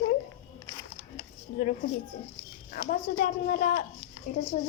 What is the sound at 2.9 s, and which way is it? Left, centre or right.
A woman's voice, left.